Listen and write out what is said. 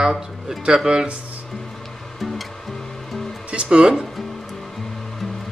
A table teaspoon.